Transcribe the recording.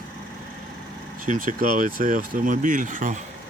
Чим цікавий цей автомобіль, що